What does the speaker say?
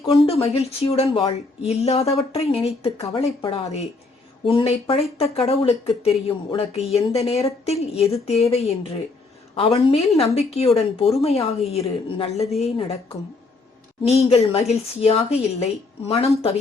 கொண்டு மகிழ்ச்சியுடன் வாழ். இல்லாதவற்றை நினைத்து கவலைப்படாதே. உன்னை படைத்த கடவுளுக்கு தெரியும் உனக்கு எந்த நேரத்தில் எது தேவை என்று. அவன் மேல் நம்பிக்கையுடன் பொறுமையாக இரு, நல்லதே நடக்கும். நீங்கள் மகிழ்ச்சியாக இல்லை, மனம்.